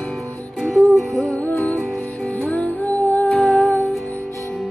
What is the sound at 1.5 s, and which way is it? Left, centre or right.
Music, left.